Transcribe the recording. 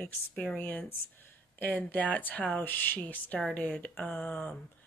Experience, and that's how she started.